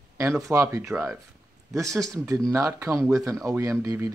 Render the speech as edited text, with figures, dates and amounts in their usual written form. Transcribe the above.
and a floppy drive. This system did not come with an OEM DVD.